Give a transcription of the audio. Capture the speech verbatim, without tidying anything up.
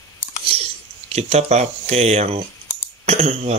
Kita pakai yang